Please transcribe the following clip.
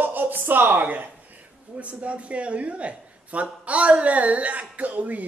Op zage. Wils se dat gaer hure? Van alle lekker wieve.